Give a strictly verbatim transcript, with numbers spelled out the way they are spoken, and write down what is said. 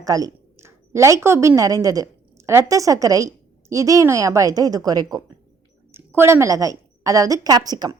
தக்காளி லைகோபின் நிறைந்தது. இரத்த சர்க்கரை, இதய நோய் அபாயத்தை இது குறைக்கும். குடமிளகாய், அதாவது கேப்சிகம்.